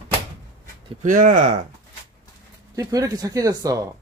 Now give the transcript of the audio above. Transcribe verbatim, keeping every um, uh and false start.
티프야, 티프 이렇게 착해졌어.